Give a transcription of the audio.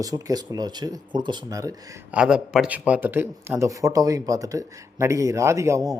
சூட்கேஸ்குள்ளே வச்சு கொடுக்க சொன்னார். அதை படித்து பார்த்துட்டு அந்த ஃபோட்டோவையும் பார்த்துட்டு நடிகை ராதிகாவும்.